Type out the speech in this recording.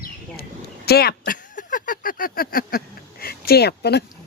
แจ๊บ แจ๊บปะนะ